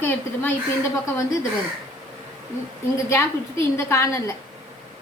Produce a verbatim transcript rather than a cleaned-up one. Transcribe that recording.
எடுத்துட்டோமா. இப்போ இந்த பக்கம் வந்து இது வரும். இங்கே கேப் விட்டுட்டு இந்த கார்னரில்.